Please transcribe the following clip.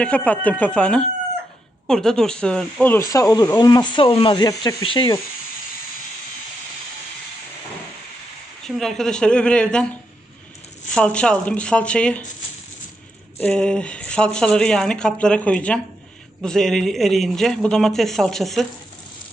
Kapattım kapağını. Burada dursun. Olursa olur. Olmazsa olmaz. Yapacak bir şey yok. Şimdi arkadaşlar öbür evden salça aldım. Bu salçayı salçaları yani kaplara koyacağım. Buzu eriyince. Bu domates salçası.